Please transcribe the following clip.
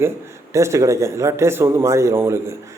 Taste கிடைக்கும். இல்லை taste வந்து மாறிடும் உங்களுக்கு.